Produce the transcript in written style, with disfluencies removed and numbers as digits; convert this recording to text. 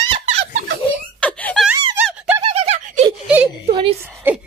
Kakak, kakak. Ih, ih, Tuhan Yesus.